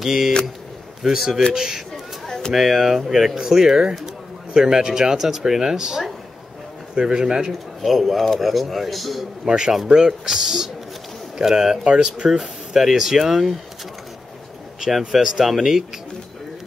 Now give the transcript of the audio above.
McGee, Vucevic, Mayo. We got a clear Magic Johnson. That's pretty nice. Clear Vision Magic. Oh, wow, that's cool. Nice. Marshawn Brooks. Got a artist proof, Thaddeus Young. Jamfest Dominique.